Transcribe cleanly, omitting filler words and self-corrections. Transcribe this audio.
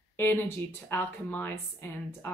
energy to alchemize and